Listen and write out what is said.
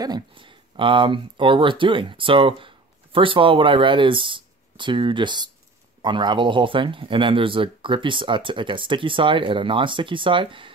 Getting or worth doing. So first of all, what I read is to just unravel the whole thing, and then there's a grippy, like a sticky side and a non-sticky side.